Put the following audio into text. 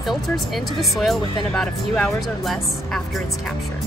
Filters into the soil within about a few hours or less after it's captured.